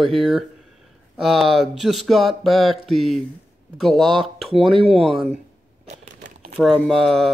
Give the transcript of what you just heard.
Here. Just got back the Glock 21 from